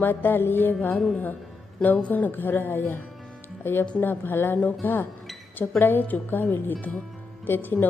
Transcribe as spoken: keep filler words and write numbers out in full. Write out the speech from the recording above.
માતા લીએ વારુણા નવઘણ ઘર આયા. અયપના ભાલાનો ઘા ચપળાએ ચૂકાવી લીધો. તેથી.